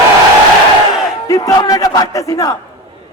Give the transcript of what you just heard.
কিন্তু আমরা এটা পারতেছি না।